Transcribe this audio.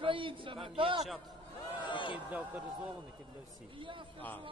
Там є чат, який для авторизованих і для всіх. А.